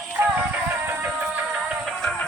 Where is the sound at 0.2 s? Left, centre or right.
Right.